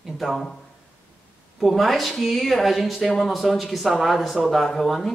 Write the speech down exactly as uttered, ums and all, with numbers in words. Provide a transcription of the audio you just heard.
Então, por mais que a gente tenha uma noção de que salada é saudável o ano